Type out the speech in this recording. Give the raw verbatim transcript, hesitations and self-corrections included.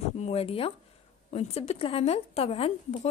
الموالية ونثبت العمل طبعا.